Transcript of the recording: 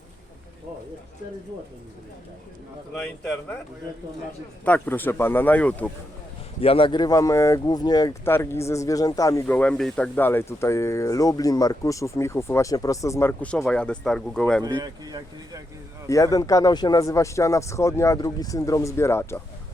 O, jest 4 zł mi Na internet? Tak, proszę pana, na YouTube. Ja nagrywam głównie targi ze zwierzętami, gołębie i tak dalej. Tutaj Lublin, Markuszów, Michów, właśnie prosto z Markuszowa jadę z targu gołębi. Jeden kanał się nazywa Ściana Wschodnia, a drugi Syndrom Zbieracza.